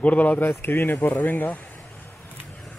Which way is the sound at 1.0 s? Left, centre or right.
Left.